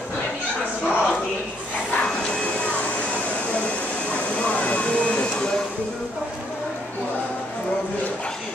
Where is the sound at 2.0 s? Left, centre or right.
Centre.